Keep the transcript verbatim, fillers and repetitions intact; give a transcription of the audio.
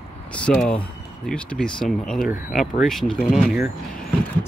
So there used to be some other operations going on here.